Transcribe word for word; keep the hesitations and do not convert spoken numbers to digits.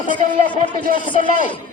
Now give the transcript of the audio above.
సెకండ్లో పూర్తి చేసుకున్నాయి.